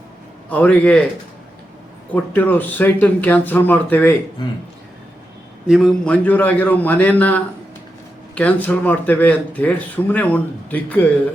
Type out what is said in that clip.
ಅವರಿಗೆ ಕೊಟ್ಟಿರೋ ಸೈಟನ್ನು ಕ್ಯಾನ್ಸಲ್ ಮಾಡ್ತೇವೆ, ನಿಮಗೆ ಮಂಜೂರಾಗಿರೋ ಮನೆಯನ್ನು ಕ್ಯಾನ್ಸಲ್ ಮಾಡ್ತೇವೆ ಅಂತೇಳಿ ಸುಮ್ಮನೆ ಒಂದು.